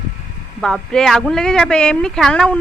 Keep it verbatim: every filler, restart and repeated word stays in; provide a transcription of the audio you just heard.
বাপরে, আগুন লেগে যাবে। এমনি খেলনা।